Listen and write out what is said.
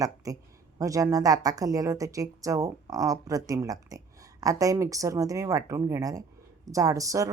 लागते. भज्यांना दाताखाली आल्यावर त्याची एक चव अप्रतिम लागते. आता हे मिक्सरमध्ये मी वाटून घेणार आहे. जाडसर.